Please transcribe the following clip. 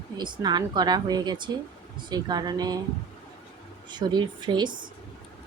এই স্নান করা হয়ে গেছে, সেই কারণে শরীর ফ্রেশ।